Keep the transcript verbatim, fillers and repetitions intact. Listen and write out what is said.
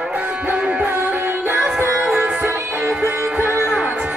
Nobody knows how it's difficult.